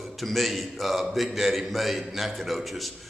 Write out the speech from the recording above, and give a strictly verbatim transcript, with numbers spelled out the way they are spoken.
To me, uh, Big Daddy made Nacogdoches.